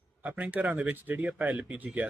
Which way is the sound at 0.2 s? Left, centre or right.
Right.